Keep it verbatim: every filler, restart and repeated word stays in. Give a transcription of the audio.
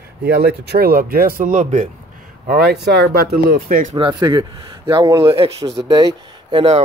You gotta let the trailer up just a little bit. All right, sorry about the little effects, but I figured y'all want a little extras today. And uh,